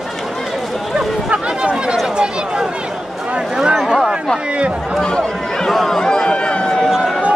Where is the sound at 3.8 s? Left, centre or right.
Centre.